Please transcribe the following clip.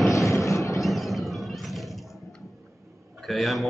Okay, I'm